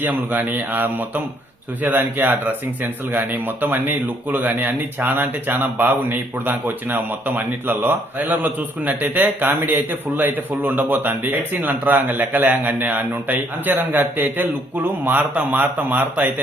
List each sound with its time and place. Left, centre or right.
0.0 s a man's voice: right